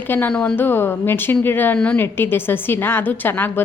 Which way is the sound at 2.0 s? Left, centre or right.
Left.